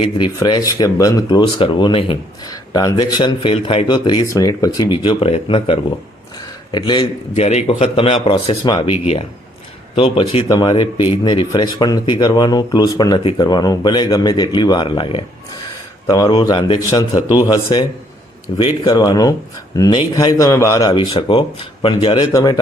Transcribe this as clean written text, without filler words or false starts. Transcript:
Refresh કે બંધ, close કરવું નહીં. ટ્રાન્ઝેક્શન ફેલ થાય તો 30 મિનિટ પછી બીજો પ્રયત્ન કરવો. એટલે જ્યારે એક વખત તમે આ પ્રોસેસમાં આવી ગયા તો પછી તમારે પેજને રિફ્રેશ પણ નથી કરવાનું, ક્લોઝ પણ નથી કરવાનું, ભલે ગમે તેટલી વાર લાગે. તમારું ટ્રાન્ઝેક્શન થતું હશે, વેઇટ કરવાનું. નહીં થાય તો તમે બહાર આવી શકો, પણ જ્યારે તમે